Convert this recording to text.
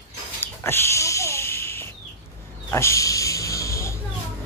Ash. Ash.